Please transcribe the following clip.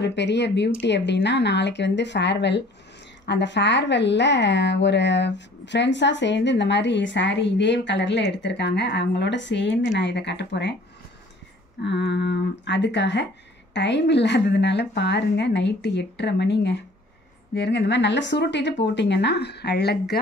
ஒரு பெரிய பியூட்டி அப்படின்னா நாளைக்கு வந்து ஃபேர்வெல். அந்த ஃபேர்வெல்லில் ஒரு ஃப்ரெண்ட்ஸாக சேர்ந்து இந்த மாதிரி சாரீ இதே கலரில் எடுத்திருக்காங்க. அவங்களோட சேர்ந்து நான் இதை கட்ட போகிறேன். அதுக்காக டைம் இல்லாததுனால பாருங்கள், நைட்டு 8:30 மணிங்க. இது இருங்க, இந்த மாதிரி நல்லா சுருட்டிட்டு போட்டிங்கன்னா அழகாக.